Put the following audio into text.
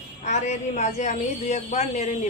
আর এরই মাঝে আমি দুই একবার নেড়ে নিব।